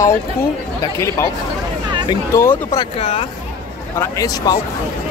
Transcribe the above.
Palco, daquele palco, vem todo pra cá, para este palco.